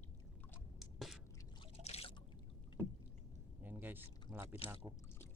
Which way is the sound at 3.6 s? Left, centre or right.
Centre.